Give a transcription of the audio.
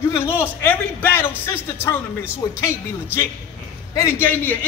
You done lost every battle since the tournament, so it can't be legit. They done gave me an